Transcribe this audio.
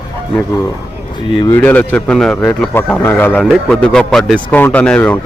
మీకు ఈ వీడియోలో చెప్పిన రేట్ల ప్రకారమే కాదండి, కొద్ది గొప్ప డిస్కౌంట్ అనేవి ఉంటాయి.